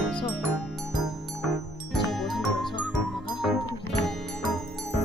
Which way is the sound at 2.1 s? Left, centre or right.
Centre.